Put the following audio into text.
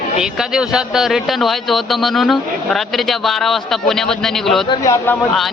एका दिवसात रिटर्न व्हायचं होतं म्हणून रात्रीच्या 12 वाजता पुण्यामधनं निघलो. आणि.